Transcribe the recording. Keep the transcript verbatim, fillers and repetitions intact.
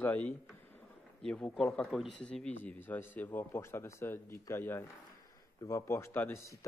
Aí. E eu vou colocar cordistas invisíveis. Vai ser, eu vou apostar nessa dica aí. Eu vou apostar nesse.